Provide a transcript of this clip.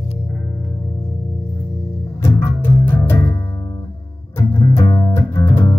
(no speech)